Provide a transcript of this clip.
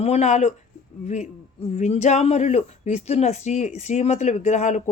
నమూనాలు, వింజామరలు వీస్తున్న శ్రీమతుల విగ్రహాలు.